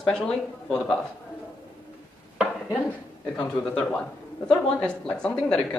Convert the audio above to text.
Especially for the bath. And it comes to the third one. The third one is like something that you can